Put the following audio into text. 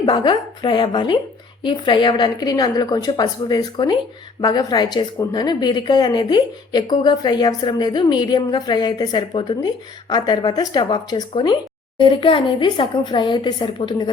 బాగా ఫ్రై అవ్వాలి. ఈ ఫ్రై అవ్వడానికి నేను అందులో కొంచెం పసుపు వేసుకొని బాగా ఫ్రై చేసుకుంటున్నాను. బీరకాయ అనేది ఎక్కువగా ఫ్రై అవసరం లేదు, మీడియంగా ఫ్రై అయితే సరిపోతుంది. ఆ తర్వాత స్టవ్ ఆఫ్ చేసుకొని బీరకాయ అనేది సగం ఫ్రై అయితే సరిపోతుంది.